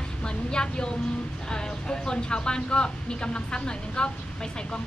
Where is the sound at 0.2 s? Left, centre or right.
Left.